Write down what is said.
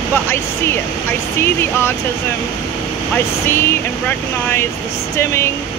But I see it. I see the autism. I see and recognize the stimming.